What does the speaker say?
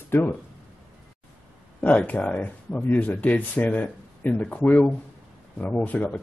Do it. Okay, I've used a dead center in the quill, and I've also got the